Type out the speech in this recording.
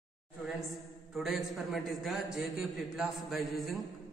Students, today experiment is the JK flip-flop by using